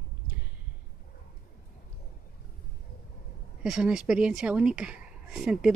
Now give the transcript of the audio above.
Es una experiencia única sentir.